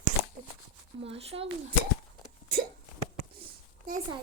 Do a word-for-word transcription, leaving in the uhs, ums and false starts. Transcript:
Maşallah. Neyse.